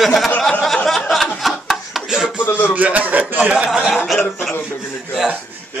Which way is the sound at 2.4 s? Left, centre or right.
Left.